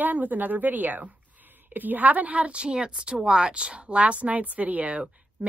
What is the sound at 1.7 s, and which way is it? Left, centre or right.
Speech, right.